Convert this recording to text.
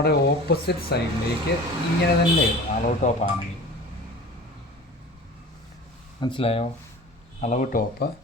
നമ്മുടെ ഓപ്പോസിറ്റ് സൈഡിലേക്ക് ഇങ്ങനെ തന്നെ ഇടണം അളവ് ടോപ്പാണെങ്കിൽ. മനസ്സിലായോ? അളവ് ടോപ്പ്.